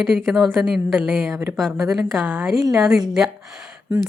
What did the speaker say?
ഇരിക്കുന്ന പോലെ തന്നെ ഉണ്ടല്ലേ. അവർ പറഞ്ഞതിലും കാര്യമില്ലാതില്ല.